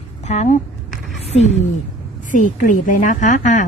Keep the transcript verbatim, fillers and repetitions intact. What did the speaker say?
ทั้ง สี่ สี่กลีบเลยนะคะอ่า